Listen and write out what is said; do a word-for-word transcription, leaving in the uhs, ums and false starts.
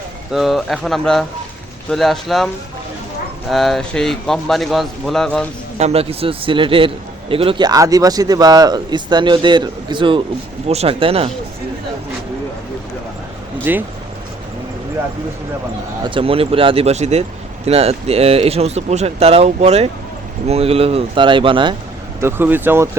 তো এখন আমরা চলে আসলাম সেই কোম্পানিগঞ্জ, ভোলাগঞ্জ। আমরা কিছু সিলেটের, এগুলো কি আদিবাসীদের বা স্থানীয়দের কিছু পোশাক, তাই না? জি, আচ্ছা, মণিপুরি আদিবাসীদের এই সমস্ত পোশাক তারাও পরে এবং এগুলো তারাই বানায়। তো খুবই চমৎকার।